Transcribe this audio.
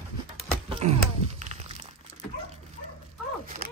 Oh.